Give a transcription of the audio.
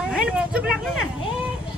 होइन, चुप लाग्नु न।